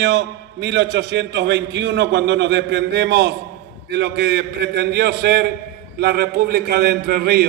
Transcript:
Año 1821, cuando nos desprendemos de lo que pretendió ser la República de Entre Ríos.